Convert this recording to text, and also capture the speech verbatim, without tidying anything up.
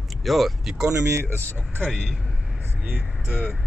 Ja, economy is okay. Is nie te.